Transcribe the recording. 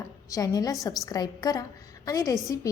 चॅनेलला सबस्क्राईब करा आणि रेसिपी.